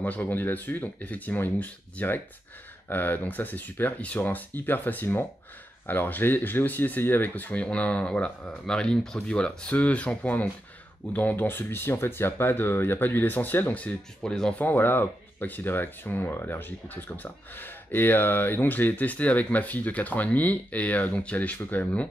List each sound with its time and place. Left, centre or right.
0.0 s speech: left